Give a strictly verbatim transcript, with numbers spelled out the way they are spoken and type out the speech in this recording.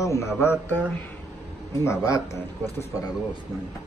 Una bata. Una bata, el cuarto es para dos, man.